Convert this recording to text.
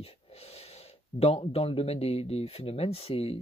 Dans le domaine des phénomènes, c'est